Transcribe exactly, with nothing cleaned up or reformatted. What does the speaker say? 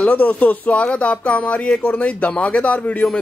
Hello दोस्तों, स्वागत आपका हमारी एक और नई धमाकेदार वीडियो में।